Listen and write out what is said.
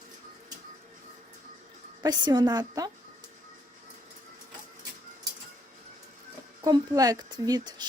Пасіоната. Комплект від